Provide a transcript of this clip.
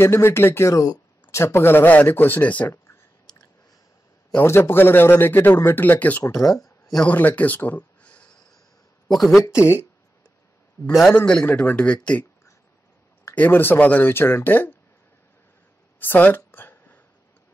ఎన్ని మెట్లు ఎక్కారు చెప్పగలరా అని క్వశ్చన్ వేశాడు. ఎవరు చెప్పగలరు? ఎవరైనా ఎక్కేటప్పుడు మెట్లు లెక్కేసుకుంటారా? ఎవరు లెక్కేసుకోరు. ఒక వ్యక్తి, జ్ఞానం కలిగినటువంటి వ్యక్తి ఏమని సమాధానం ఇచ్చాడంటే, సార్,